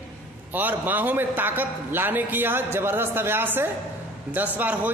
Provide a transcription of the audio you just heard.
और बाहों में ताकत लाने की यह जबरदस्त अभ्यास है। 10 बार हो।